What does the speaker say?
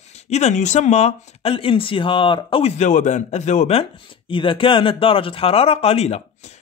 إذا يسمى الانصهار أو الذوبان. الذوبان إذا كانت درجة حرارة قليلة.